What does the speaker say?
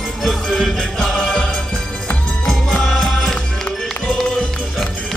Foi-se deitar. O mais feliz rosto já.